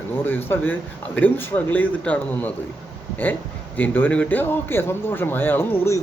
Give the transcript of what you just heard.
100 ദിവസം അവരും സ്ട്രഗിൾ ചെയ്തിട്ടാണ് നിന്നത്. ജിന്റോന് കിട്ടിയ ഓക്കെ സന്തോഷം, അയാളും 100 ദിവസം.